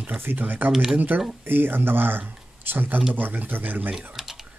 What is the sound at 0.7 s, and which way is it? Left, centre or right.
Speech, centre.